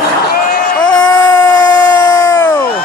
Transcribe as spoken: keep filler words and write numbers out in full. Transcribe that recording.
Oh!